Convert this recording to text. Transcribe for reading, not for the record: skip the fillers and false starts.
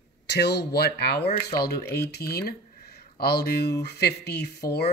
Till what hour? So I'll do 18. I'll do 54.